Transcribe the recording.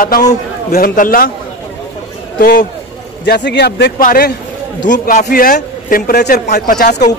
आता हूँ धर्मतल्ला। तो जैसे कि आप देख पा रहे हैं धूप काफ़ी है, टेम्परेचर 50 का।